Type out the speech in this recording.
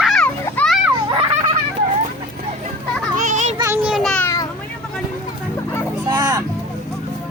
I find you now. Sam.